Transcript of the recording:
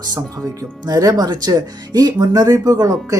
സംഭവിക്കും. നേരെ മറിച്ച് ഈ മുന്നറിയിപ്പുകളൊക്കെ